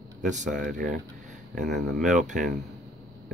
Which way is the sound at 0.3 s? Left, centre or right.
Right.